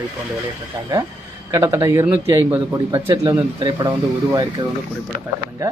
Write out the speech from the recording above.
இப்போ வந்து வெளியிட்டிருக்காங்க. கிட்டத்தட்ட 250 கோடி பட்ஜெட்டில் வந்து இந்த திரைப்படம் வந்து உருவாயிருக்கிறது வந்து குறிப்பிடத்தக்கதுங்க.